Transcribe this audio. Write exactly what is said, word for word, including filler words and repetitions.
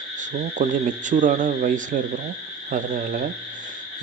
So கொஞ்சம் மெச்சூரான வயசில் இருக்கிறோம். அதனால்.